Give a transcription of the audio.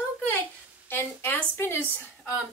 Good. And Aspen is